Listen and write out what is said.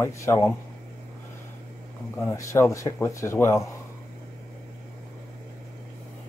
Might sell them. I'm going to sell the cichlids as well.